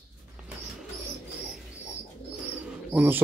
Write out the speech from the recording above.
Ondan sonra.